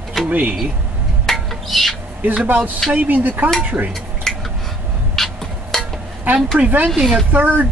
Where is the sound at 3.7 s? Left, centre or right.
Centre.